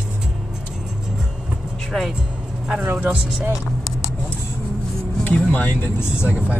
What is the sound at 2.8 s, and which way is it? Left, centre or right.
Speech, right.